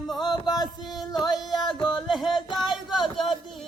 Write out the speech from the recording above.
বাসি লইয়া গলে যাই গো যদি।